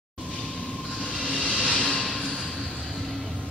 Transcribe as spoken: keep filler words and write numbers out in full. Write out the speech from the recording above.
(no speech)